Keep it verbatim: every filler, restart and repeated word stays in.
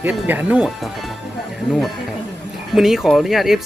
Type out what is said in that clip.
เฮ็ดยานวดนะครับยานวดครับ มื้อนี้ขออนุญาต F